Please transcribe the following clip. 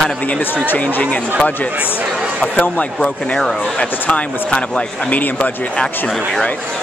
Kind of the industry changing and budgets, a film like Broken Arrow at the time was kind of like a medium budget action movie, right?